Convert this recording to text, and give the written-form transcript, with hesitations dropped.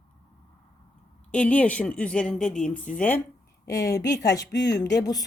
50 yaşın üzerinde diyeyim size. Birkaç büyüğüm de bu.